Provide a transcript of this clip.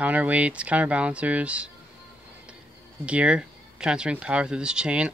Counterweights, counterbalancers, gear, transferring power through this chain.